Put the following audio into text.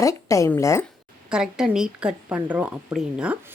Correct டைமில் கரெக்டாக NEET cut பண்ணுறோம் அப்படின்னா.